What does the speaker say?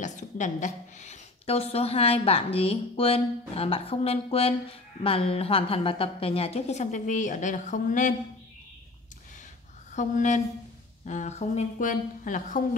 Là shouldn't đây. Câu số 2, bạn gì quên, bạn không nên quên mà hoàn thành bài tập về nhà trước khi xem TV. Ở đây là không nên, không nên, không nên quên hay là không.